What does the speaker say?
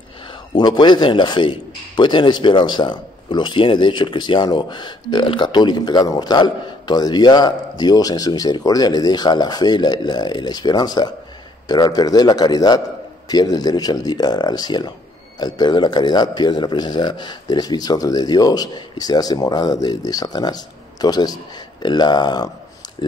Uno puede tener la fe, puede tener esperanza, los tiene de hecho el cristiano, el católico en pecado mortal, todavía Dios en su misericordia le deja la fe y la esperanza, pero al perder la caridad pierde el derecho al cielo. Al perder la caridad pierde la presencia del Espíritu Santo de Dios y se hace morada de Satanás. Entonces, la